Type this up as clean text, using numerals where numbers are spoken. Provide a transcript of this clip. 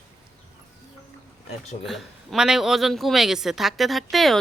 100 গ্রাম। মানে ওজন কমে গেছে থাকতে থাকতে।